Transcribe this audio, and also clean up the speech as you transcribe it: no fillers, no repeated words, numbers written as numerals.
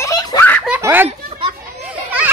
Wag!